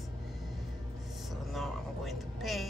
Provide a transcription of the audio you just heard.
So now I'm going to pay.